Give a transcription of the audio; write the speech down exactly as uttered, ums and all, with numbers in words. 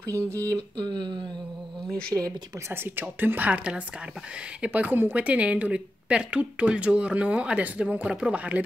Quindi mm, mi uscirebbe tipo il salsicciotto in parte la scarpa. E poi comunque tenendole per tutto il giorno, adesso devo ancora provarle.